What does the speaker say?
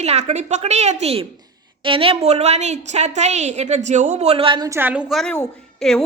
લાકડી પકડી હતી. એને બોલવાની ઈચ્છા થઈ એટલે જેવું બોલવાનું ચાલુ કર્યું એવું.